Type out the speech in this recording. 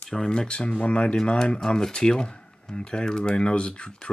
Joey Mixon, 199 on the teal. Okay, everybody knows the drill.